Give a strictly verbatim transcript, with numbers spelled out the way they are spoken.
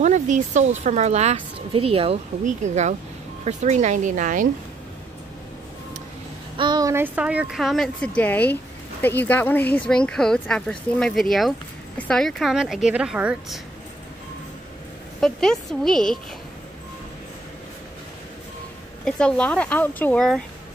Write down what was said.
One of these sold from our last video a week ago for three ninety-nine. Oh, and I saw your comment today that you got one of these raincoats after seeing my video. I saw your comment. I gave it a heart. But this week, it's a lot of outdoor.